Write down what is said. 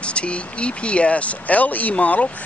XT EPS LE model.